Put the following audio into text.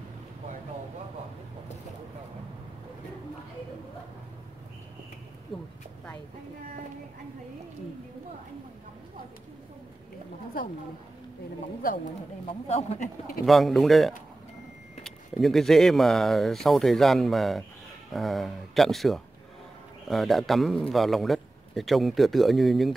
Ui, dày. Anh thấy nếu mà anh mà ngắm vào cái chiều sâu một tí. Móng rồng này, đây là móng rồng này, đây móng rồng này. Vâng, đúng đấy ạ. Những cái rễ mà sau thời gian mà chặn sửa đã cắm vào lòng đất trông tựa tựa như những.